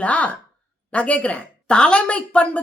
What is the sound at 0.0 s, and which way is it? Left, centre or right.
A woman's voice, left.